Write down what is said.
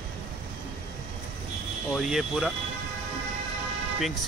और ये पूरा पिंक।